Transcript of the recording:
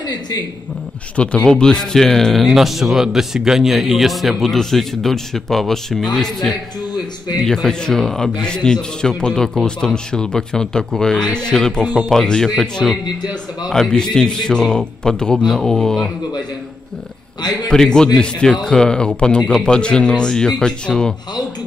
Что-то в области нашего достигания, и если я буду жить дольше, по вашей милости, я хочу объяснить все под руководством Шрилы Бхактивинода Тхакура и Шрилы Прабхупады. Я хочу объяснить все подробно о пригодности к Рупануга Бхаджану. Я хочу